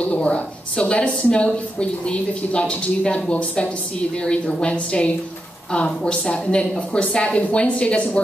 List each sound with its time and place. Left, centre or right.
0.0 s a woman's voice: centre